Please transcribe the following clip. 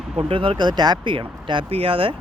കൊണ്ടുവരുന്നവർക്ക് അത് ടാപ്പ് ചെയ്യണം. ടാപ്പ് ചെയ്യാതെ.